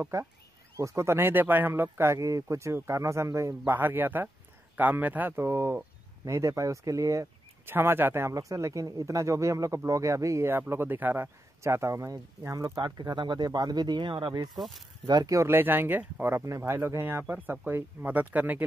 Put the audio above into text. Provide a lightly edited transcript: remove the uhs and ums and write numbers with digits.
का, उसको तो नहीं दे पाए हम लोग का कि कुछ कारणों से हम बाहर गया था, काम में था, तो नहीं दे पाए, उसके लिए क्षमा चाहते हैं आप लोग से। लेकिन इतना जो भी हम लोग का ब्लॉग है अभी ये आप लोग को दिखा रहा चाहता हूँ मैं। ये हम लोग काट के ख़त्म कर दिए, बांध भी दिए हैं और अभी इसको घर की ओर ले जाएंगे। और अपने भाई लोग हैं यहाँ पर, सबको मदद करने के।